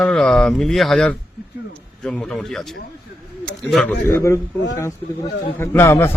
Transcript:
মিলিয়ে 1000 জন মোটামুটি আছে। এবারে কি কোনো সাংস্কৃতিক অনুষ্ঠান থাকবে? না, আমরা।